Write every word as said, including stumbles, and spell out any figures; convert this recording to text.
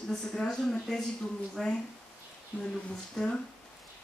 Да съграждаме тези домове на любовта.